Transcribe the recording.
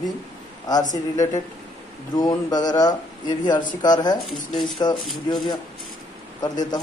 भी RC related drone वगैरह, ये भी आरसी कार है, इसलिए इसका वीडियो भी कर देता हूँ।